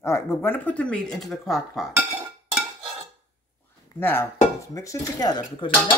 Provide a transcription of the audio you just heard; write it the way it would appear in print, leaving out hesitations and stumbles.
All right, we're going to put the meat into the crock pot. Now, let's mix it together because